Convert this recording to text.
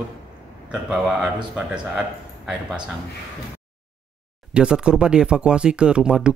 Terbawa arus pada saat air pasang. Jasad korban dievakuasi ke rumah duka.